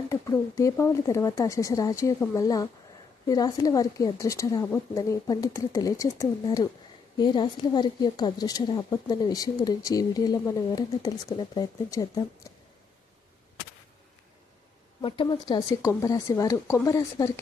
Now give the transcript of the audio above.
అలాంటప్పుడు దీపావళి తర్వాత శశరాజయోగం వల్ల ఈ రాశుల వారికి అదృష్టం రాబోతుందని పండితులు తెలియజేస్తూ ఉన్నారు. ఏ రాశుల వారికి యొక్క అదృష్టం రాబోతుందనే విషయం గురించి ఈ వీడియోలో మనం వివరంగా తెలుసుకునే ప్రయత్నం చేద్దాం. మొట్టమొదటి రాశి కుంభరాశి వారు. కుంభరాశి వారికి